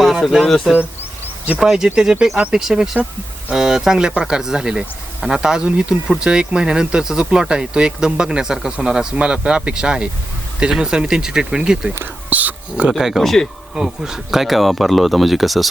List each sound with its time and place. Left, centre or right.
0.0 s speech: centre
12.3 s speech: right
13.0 s speech: centre
13.7 s speech: centre